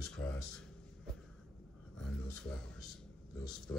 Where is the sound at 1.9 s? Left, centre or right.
Centre.